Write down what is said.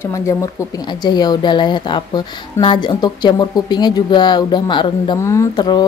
Cuman jamur kuping aja ya udahlah ya, tak apa. Nah, untuk jamur kupingnya juga udah mak rendam, terus.